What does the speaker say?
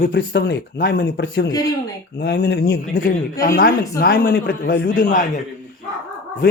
Ви представник, найманий працівник. Керівник. Найманий, ні, не керівник, а Керівник найманий люди Немає наймані. керівників. Ви